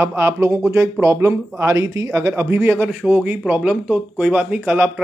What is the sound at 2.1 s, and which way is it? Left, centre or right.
Speech, right.